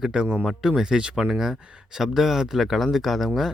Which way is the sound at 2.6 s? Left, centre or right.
Centre.